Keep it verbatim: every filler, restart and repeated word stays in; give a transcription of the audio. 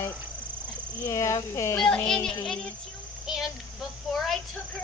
Yeah, okay, Well, and, maybe. and it's and before I took her.